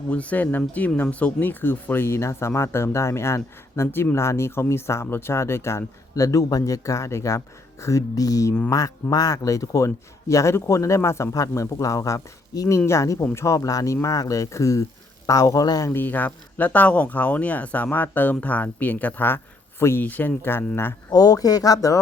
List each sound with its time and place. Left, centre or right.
0.1 s a man's voice: centre; by 15.9 s left
15.9 s speech: left
21.1 s a man's voice: left